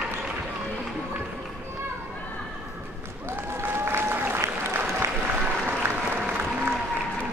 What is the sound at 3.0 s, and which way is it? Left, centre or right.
Applause, right.